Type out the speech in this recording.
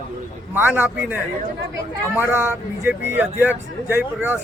માન આપીને અમારા બીજેપી અધ્યક્ષ જયપ્રકાશ.